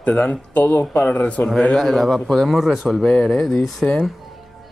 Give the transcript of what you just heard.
Te dan todo para resolver. A ver, la podemos resolver, ¿eh? Dice.